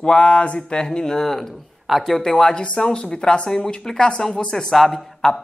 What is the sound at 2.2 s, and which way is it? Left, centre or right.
A man's voice, centre.